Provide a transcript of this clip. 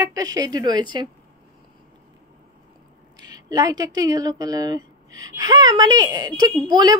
একটা শেড রয়েছে, লাইট একটা ইয়েলো কালার। হ্যাঁ, মানে ঠিক বলে।